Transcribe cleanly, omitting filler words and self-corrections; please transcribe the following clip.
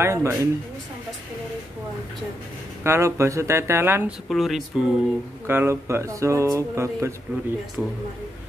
Mbak ini? Sampai 10.000 aja. Kalau bakso tetelan 10.000, kalau bakso babat 10.000.